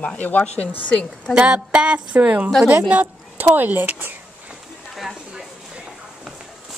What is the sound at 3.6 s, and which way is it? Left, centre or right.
Speech, right.